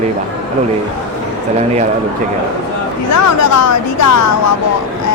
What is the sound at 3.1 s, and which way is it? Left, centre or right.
Speech, left.